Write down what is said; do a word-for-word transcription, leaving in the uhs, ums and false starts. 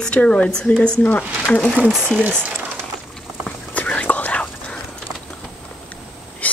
Steroids. Have you guys not? I don't know if you can see this. It's really cold out. You